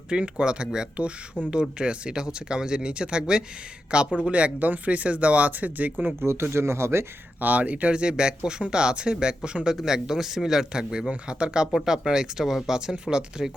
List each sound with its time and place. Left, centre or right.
0.1 s speech: right
1.4 s speech: left
1.8 s speech: right
4.6 s speech: right
6.1 s speech: right
7.3 s speech: right
7.9 s a man's voice: right